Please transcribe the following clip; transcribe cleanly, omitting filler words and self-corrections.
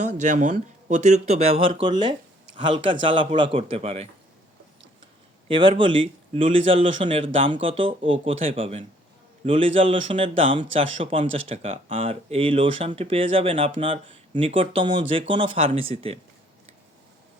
যেমন অতিরিক্ত ব্যবহার করলে হালকা জ্বালাপোড়া করতে পারে। এবার বলি লুলিজাল লোশনের দাম কত ও কোথায় পাবেন। লুলিজাল লোশনের দাম 450 টাকা। আর এই লোশনটি পেয়ে যাবেন আপনার নিকটতম যে কোনো ফার্মেসিতে।